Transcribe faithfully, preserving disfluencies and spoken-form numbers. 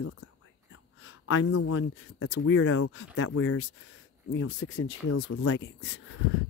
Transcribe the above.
Look that way. No. I'm the one that's a weirdo that wears, you know, six inch heels with leggings.